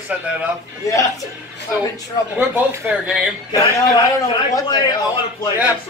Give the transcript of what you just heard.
Set that up. Yeah. So I'm in trouble. We're both fair game. I know, I don't know what the hell. I want to play next.